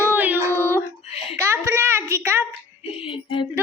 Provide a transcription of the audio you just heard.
You. काप ना आजी, काप.